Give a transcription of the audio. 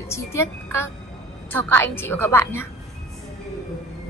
Chi tiết cho các anh chị và các bạn nhé.